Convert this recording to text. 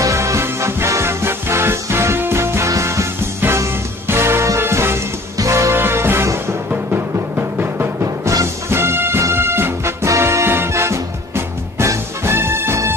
(no speech)